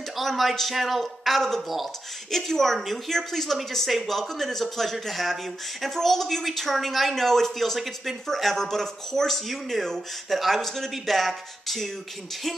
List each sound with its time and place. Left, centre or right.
0.2 s a woman's voice: centre